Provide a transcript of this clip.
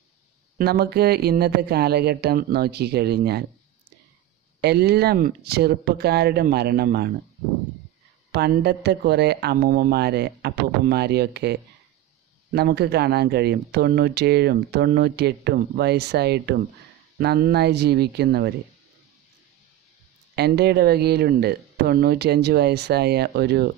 നമുക്ക് ഇന്നത്തെ കാലഘട്ടം നോക്കിക്കഴിഞ്ഞാൽ എല്ലാം ചെറുപ്പക്കാരുടെ മരണമാണ്. പണ്ടത്തെ കുറേ അമ്മൂമ്മമാരെ അപ്പൂപ്പന്മാരെയൊക്കെ നമുക്ക് കാണാൻ കഴിയും. 97ഉം 98ഉം വയസ്സായിട്ടും നന്നായി ജീവിക്കുന്നവർ. എന്റെ ഇടവകയിലുണ്ട് 95 വയസ്സായ ഒരു